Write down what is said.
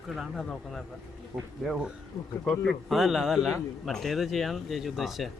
ഇടാണ്ടാ നോക്കുന്നത് ഇപ്പം. ഹുക്കൊക്കെ. അതല്ല, അതല്ല, മറ്റേത് ചെയ്യാൻ ചേച്ചി ഉദ്ദേശിച്ചത്.